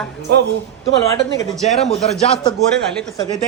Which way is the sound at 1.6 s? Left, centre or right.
Centre.